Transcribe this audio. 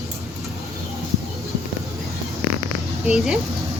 এই যে।